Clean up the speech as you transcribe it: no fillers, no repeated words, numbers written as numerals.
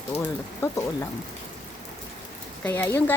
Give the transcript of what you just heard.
Totoo lang. Kaya yun guys.